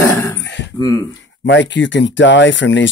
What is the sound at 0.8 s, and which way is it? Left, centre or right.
Groan, centre.